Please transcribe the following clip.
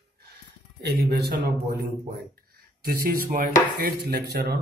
Elevation of boiling point. This is my eighth lecture on.